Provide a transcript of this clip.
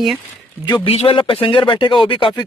है। जो बीच वाला पैसेंजर बैठेगा वो भी काफी।